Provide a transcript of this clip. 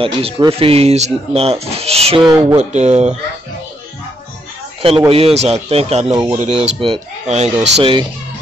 These Griffies, not sure what the colorway is. I think I know what it is, but I ain't gonna say.